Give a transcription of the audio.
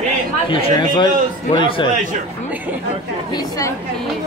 Can you translate? What did he say? He said he.